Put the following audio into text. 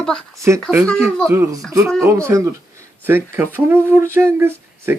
Bak, Sen Özge dur kız, dur oğlum sen dur. Sen kafamı vuracaksın kız. Sen.